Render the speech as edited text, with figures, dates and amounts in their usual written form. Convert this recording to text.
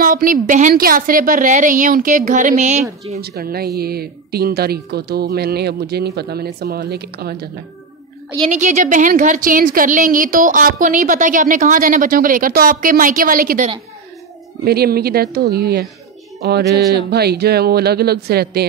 अपनी बहन के आसरे पर रह रही हैं उनके घर में। घर चेंज करना है ये 3 तारीख को, तो मैंने अब मुझे नहीं पता मैंने सामान लेके कहाँ जाना है। यानी कि जब बहन घर चेंज कर लेंगी तो आपको नहीं पता कि आपने कहाँ जाना है बच्चों को लेकर। तो आपके मायके वाले किधर हैं? मेरी अम्मी की डेथ हो गई हुई है और भाई जो है वो अलग अलग से रहते हैं।